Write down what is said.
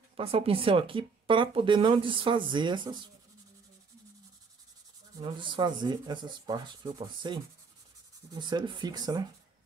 Passar o pincel aqui para poder não desfazer essas partes que eu passei. O pincel ele fixa, né?